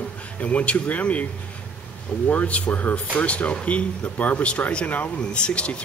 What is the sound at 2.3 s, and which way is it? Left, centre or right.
Speech, left.